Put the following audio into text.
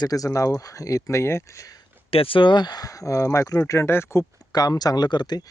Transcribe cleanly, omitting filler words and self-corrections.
त्याचं नाव येत नाही आहे, त्याचं मायक्रोन्युट्रियंट आहे, खूप काम चांगलं करते.